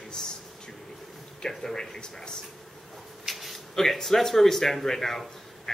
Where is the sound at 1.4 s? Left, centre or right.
Left.